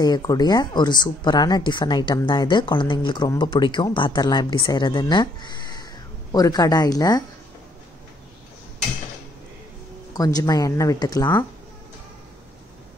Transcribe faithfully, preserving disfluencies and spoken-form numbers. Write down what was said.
செய்யக்கூடிய ஒரு சூப்பரான டிஃபன் ஐட்டம் தான் இது. குழந்தைங்களுக்கு ரொம்ப பிடிக்கும். பாத்திரலாம் எப்படி செய்கிறதுன்னு. ஒரு கடாயில் கொஞ்சமாக எண்ணெய் விட்டுக்கலாம்.